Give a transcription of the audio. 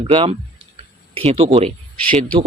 গ্রাম থেঁতো করে সেদ্ধ।